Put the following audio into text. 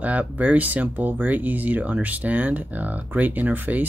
App, very simple, very easy to understand, great interface.